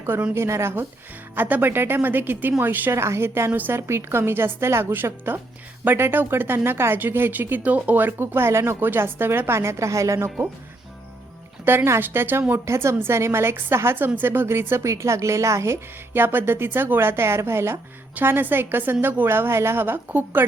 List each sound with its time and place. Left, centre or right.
0.3 s speech: right
11.6 s speech: right